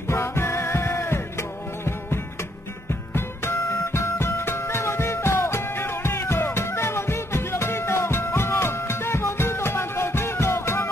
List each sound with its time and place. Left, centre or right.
0.1 s music: left
2.9 s music: left